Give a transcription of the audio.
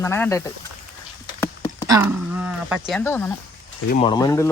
കണ്ടിട്ട് ആ പച്ചയാന്ന് തോന്നണം. ഈ മണമുണ്ടല്ലോ.